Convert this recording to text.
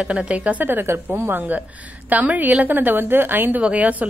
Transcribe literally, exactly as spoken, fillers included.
இலக்கணத்தை கசடற கற்போம் வாங்க. தமிழ் இலக்கணத்தை வந்து ஐந்து வகையா சொல்.